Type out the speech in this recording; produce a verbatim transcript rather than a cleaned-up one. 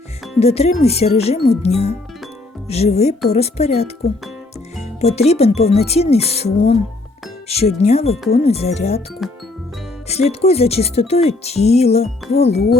Дотримуйся режиму дня, живи по розпорядку. Потрібен повноцінний сон, щодня виконуй зарядку. Слідкуй за чистотою тіла, волосся.